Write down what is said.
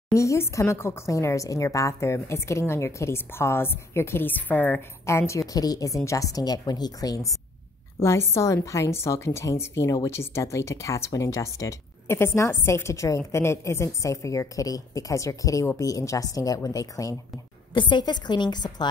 When you use chemical cleaners in your bathroom, it's getting on your kitty's paws, your kitty's fur, and your kitty is ingesting it when he cleans. Lysol and Pine Sol contains phenol, which is deadly to cats when ingested. If it's not safe to drink, then it isn't safe for your kitty because your kitty will be ingesting it when they clean. The safest cleaning supply